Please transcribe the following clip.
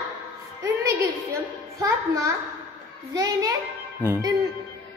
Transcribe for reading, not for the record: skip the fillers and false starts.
Ümmü Gülsüm, Fatma, Zeynep,